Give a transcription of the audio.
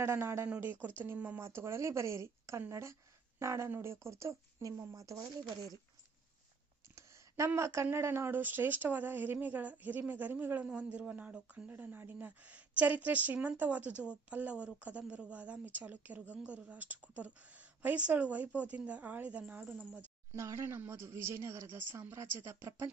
ಕನ್ನಡ ನಾಡ ನುಡಿ ಕುರಿತು ನಿಮ್ಮ ಮಾತುಗಳಲ್ಲಿ ಬರೆಯಿರಿ. ಕನ್ನಡ ನಾಡ ನುಡಿಯ ಕುರಿತು ನಿಮ್ಮ ಮಾತುಗಳಲ್ಲಿ ಬರೆಯಿರಿ. ನಮ್ಮ ಕನ್ನಡ ನಾಡು ಶ್ರೇಷ್ಠವಾದ ಹಿರಿಮೆ ಗರಿಮೆಗಳನ್ನು ಹೊಂದಿರುವ ನಾಡು. ಕನ್ನಡ ನಾಡಿನ ಚರಿತ್ರೆ ಶ್ರೀಮಂತವಾದುದು. ಪಲ್ಲವರು, ಕದಂಬರು, ಬಾದಾಮಿ ಚಾಲುಕ್ಯರು, ಗಂಗರು, ರಾಷ್ಟ್ರಕೂಟರು, ಹೊಯ್ಸಳರು ವೈಭವದಿಂದ ಆಳಿದ ನಾಡು ನಮ್ಮದು. ನಾಡ ನಮ್ಮದು. ವಿಜಯನಗರದ ಸಾಮ್ರಾಜ್ಯದ ಪ್ರಪಂಚ.